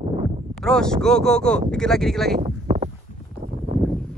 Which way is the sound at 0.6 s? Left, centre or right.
Centre.